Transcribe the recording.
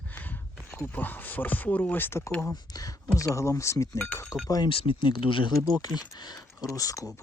Купа фарфору ось такого. Ну, загалом смітник. Копаємо, смітник дуже глибокий, розкоп.